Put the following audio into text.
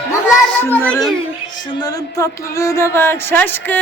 Şunların tatlılığına bak. Şaşkın.